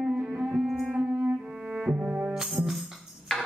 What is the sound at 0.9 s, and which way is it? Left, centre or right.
Music, right.